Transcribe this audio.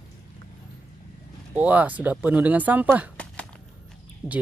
Wah, sudah penuh dengan sampah.